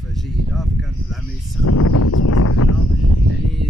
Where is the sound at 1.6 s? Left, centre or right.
Left.